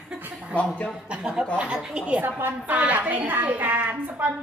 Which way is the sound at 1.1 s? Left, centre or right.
Centre.